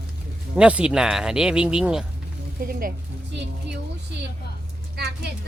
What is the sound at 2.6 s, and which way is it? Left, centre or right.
Speech, right.